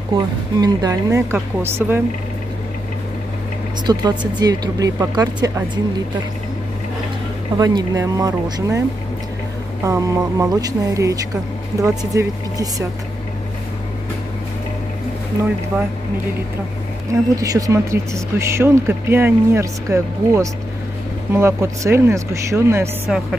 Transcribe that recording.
Молоко миндальное, кокосовое. 129 рублей по карте, 1 литр. Ванильное мороженое, молочная речка, 29,50, 0,2 миллилитра. А вот еще, смотрите, сгущенка пионерская, ГОСТ. Молоко цельное, сгущенное с сахаром.